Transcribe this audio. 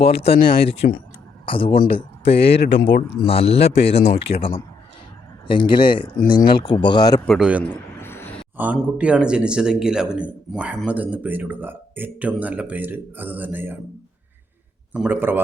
പോലെ തന്നെ ആയിരിക്കും. അതുകൊണ്ട് പേരിടുമ്പോൾ നല്ല പേര് നോക്കിയിടണം, എങ്കിലേ നിങ്ങൾക്ക് ഉപകാരപ്പെടൂ എന്ന്. ആൺകുട്ടിയാണ് ജനിച്ചതെങ്കിൽ അവന് മുഹമ്മദ് എന്ന് പേരിടുക. ഏറ്റവും നല്ല പേര് അത് തന്നെയാണ്. നമ്മുടെ.